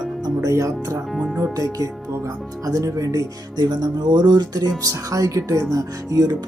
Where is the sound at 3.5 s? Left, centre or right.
Right.